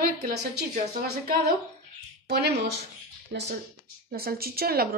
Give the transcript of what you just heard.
Una vez que la salchicha estaba secado, ponemos la salchicha en la.